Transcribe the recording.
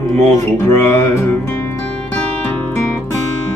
Mournful cry.